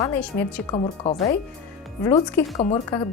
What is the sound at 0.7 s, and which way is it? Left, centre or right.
Speech, left.